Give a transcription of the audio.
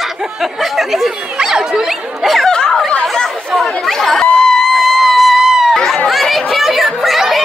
Hello, Julie. Honey, kill your crappy.